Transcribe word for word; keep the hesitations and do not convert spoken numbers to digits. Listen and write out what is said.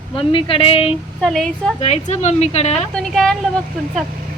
मम्मीकडे. चल यायचं. जायचं मम्मीकडे. तुम्ही काय आणलं बघ तू, चल.